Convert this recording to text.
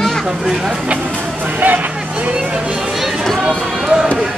Sabrina.